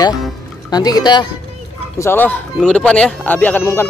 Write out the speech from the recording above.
Ya. Nanti kita insya Allah minggu depan ya, Abi akan umumkan.